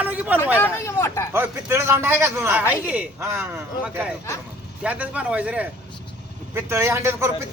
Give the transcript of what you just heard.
आलो की बनवायला. मोठा. होय, पितळेचा हंडा आहे का जुना? आहे की. हा. मग काय, त्यातच बनवायचं रे. पितळी हंड्यात करू.